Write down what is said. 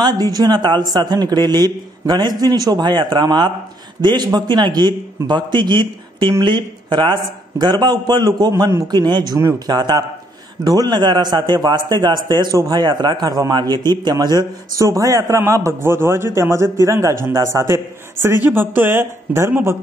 ડીજેના તાલ સાથે નીકળેલી ગણેશજીની શોભાયાત્રામાં દેશભક્તિના ગીત, ભક્તિ ગીત, ટીમલી, રાસ, ગરબા ઉપર લોકો મન મૂકીને ઝૂમી ઉઠ્યા હતા. ઢોલ નગારા સાથે વાસ્તે ગાસ્તે શોભાયાત્રા કાઢવામાં આવી હતી. તેમજ શોભાયાત્રામાં ભગવો ધ્વજ તેમજ તિરંગા ઝંડા સાથે શ્રીજી ભક્તોએ ધર્મભક્તિ.